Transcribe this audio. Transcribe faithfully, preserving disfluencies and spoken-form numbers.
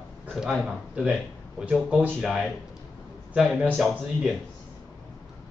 可爱嘛，对不对？我就勾起来，这样有没有小只一点？